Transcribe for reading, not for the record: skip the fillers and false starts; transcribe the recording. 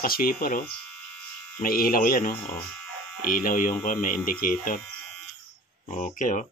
Ka-sweeper, oh. May ilaw yan, oh. Oh. Ilaw yung may indicator. Okay, oh.